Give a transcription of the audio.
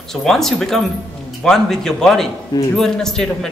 So once you become one with your body, you are in a state of